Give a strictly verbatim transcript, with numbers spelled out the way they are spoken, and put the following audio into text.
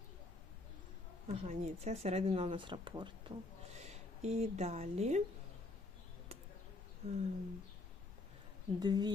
Ага, ні, це середина у нас рапорту. І далі дві.